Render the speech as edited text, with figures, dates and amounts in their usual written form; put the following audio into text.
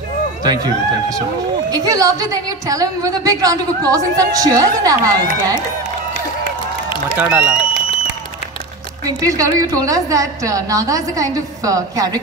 Thank you. Thank you so much. If you loved it, then you tell him with a big round of applause and some cheers in the house, guys. मचा डाला। Venkatesh Garu, you told us that Naga is a kind of character.